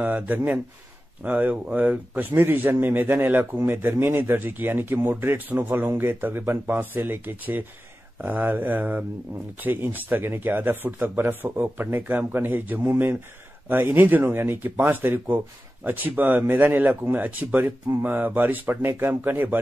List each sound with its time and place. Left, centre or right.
0.0 s speech: centre